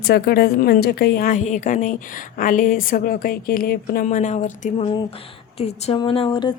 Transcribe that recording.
तिच्याकडं म्हणजे काही आहे का नाही. आले, सगळं काही केले, पुन्हा मनावरती मग तिच्या मनावरच.